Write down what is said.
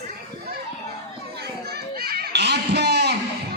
8 point.